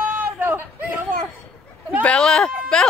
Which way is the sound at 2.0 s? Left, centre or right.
Centre.